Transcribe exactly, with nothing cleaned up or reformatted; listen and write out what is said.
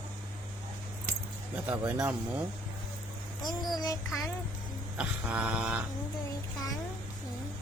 ব্যথা পাই না আম্মু? ইন্দুরে খান। আহা। ইন্দুরে খান।